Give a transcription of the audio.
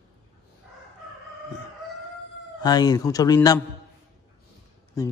2005.